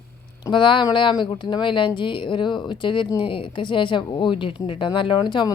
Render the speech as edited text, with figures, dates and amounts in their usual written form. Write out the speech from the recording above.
അപ്പോൾ അതാ നമ്മളെ അമ്മിക്കുട്ടീന്റെ മൈലാഞ്ചി ഒരു ഉച്ച തിരിഞ്ഞ് ശേഷം ഊരിയിട്ടുണ്ട് കേട്ടോ. നല്ലോണം.